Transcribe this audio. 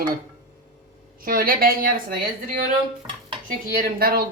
Şöyle ben yarısına gezdiriyorum. Çünkü yerim dar olduğu.